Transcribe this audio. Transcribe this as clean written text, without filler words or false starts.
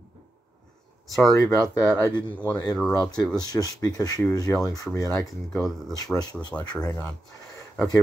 Sorry about that. I didn't want to interrupt. It was just because she was yelling for me, and I can go to this rest of this lecture. Hang on. Okay,